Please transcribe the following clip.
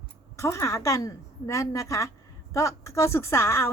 เขาหากันนั่นนะคะ ก็ศึกษาเอา